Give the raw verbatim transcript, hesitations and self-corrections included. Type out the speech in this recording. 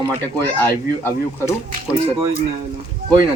માટે કોઈ આવ્યું આવ્યું ખરું? કોઈ સર- કોઈ જ નહીં આવેલું. કોઈ નથી.